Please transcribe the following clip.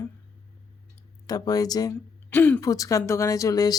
তারপর এই যে ফুচকার দোকানে চলে।